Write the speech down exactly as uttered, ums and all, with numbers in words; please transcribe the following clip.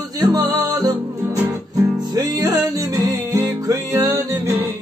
Cemalım, Söyenimi, köyenimi.